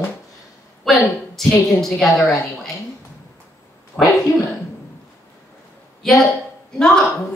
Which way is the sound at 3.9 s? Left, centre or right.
Left.